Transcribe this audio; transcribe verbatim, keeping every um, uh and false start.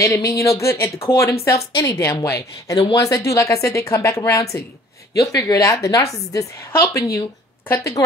They didn't mean you no good at the core of themselves any damn way. And the ones that do, like I said, they come back around to you. You'll figure it out. The narcissist is just helping you cut the grass.